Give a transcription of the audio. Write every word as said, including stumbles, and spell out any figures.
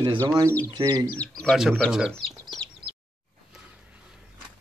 Ne zaman şey Parça parça.